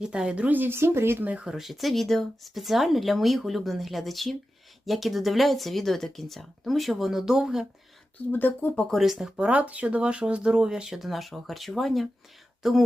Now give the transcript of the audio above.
Вітаю, друзі! Всім привіт, мої хороші! Це відео спеціально для моїх улюблених глядачів, які додивляються відео до кінця, тому що воно довге, тут буде купа корисних порад щодо вашого здоров'я, щодо нашого харчування. Тому